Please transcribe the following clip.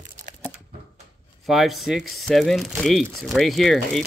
5, 6, 7, 8. Right here, 8